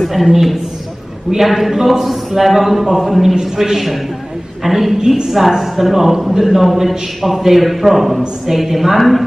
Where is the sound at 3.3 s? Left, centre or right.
Centre.